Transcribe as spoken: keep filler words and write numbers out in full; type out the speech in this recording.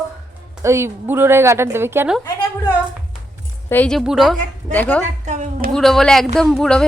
ওই বুড়োরাই গাটার দেবে কেন? তো এই যে বুড়ো দেখো, বুড়ো বলে একদম বুড়ো।